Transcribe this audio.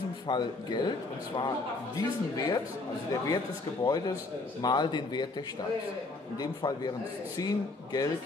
Fall Geld, und zwar diesen Wert, also der Wert des Gebäudes, mal den Wert der Stadt. In dem Fall wären es 10 Geld.